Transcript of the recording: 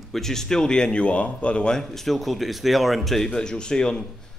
Which is still the NUR, by the way. It's still called, it's the RMT, but as you'll see on